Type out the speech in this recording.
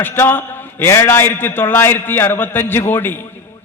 നഷ്ടം 7,965 കോടി.